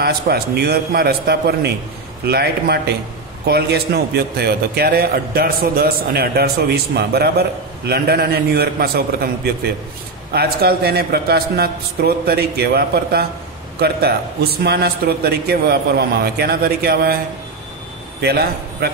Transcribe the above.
આસપાસ ન્યુયોર્કમાં રસ્તા પરની લાઇટ માટે કોલ ગેસનો ઉપયોગ થયો હતો. ક્યારે? 1810 અને 1820માં, બરાબર? લંડન અને ન્યુયોર્કમાં સૌપ્રથમ ઉપયોગ થયો. આજકાલ તેને પ્રકાશના સ્ત્રોત તરીકે વાપરતા કરતા ઉષ્માના સ્ત્રોત તરીકે વાપરવામાં આવે. કેના તરીકે આવે? પહેલા.